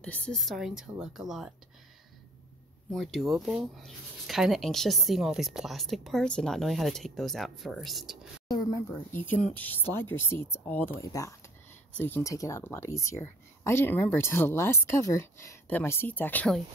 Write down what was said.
This is starting to look a lot more doable. Kind of anxious seeing all these plastic parts and not knowing how to take those out first. So remember, you can slide your seats all the way back, so you can take it out a lot easier. I didn't remember till the last cover that my seats actually